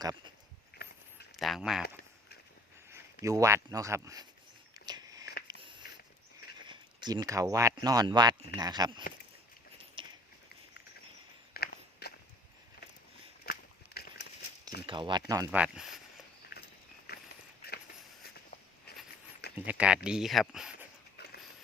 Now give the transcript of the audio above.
ครับ ต่างมา อยู่วัดเนาะครับ กินข้าววัดนอนวัดนะครับ กินข้าววัดนอนวัด บรรยากาศดีครับ